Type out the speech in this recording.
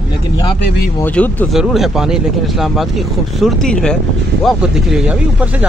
लेकिन यहाँ पे भी मौजूद तो ज़रूर है पानी, लेकिन इस्लामाबाद की खूबसूरती जो है वो आपको दिख रही होगी। अभी ऊपर से।